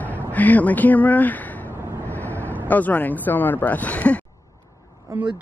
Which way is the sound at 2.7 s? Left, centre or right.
Left.